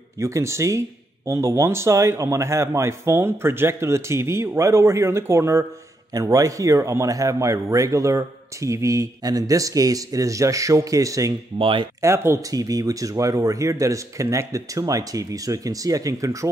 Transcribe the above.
You can see on the one side, I'm going to have my phone projected to the TV right over here in the corner. And right here, I'm going to have my regular TV. And in this case, it is just showcasing my Apple TV, which is right over here, that is connected to my TV. So you can see I can control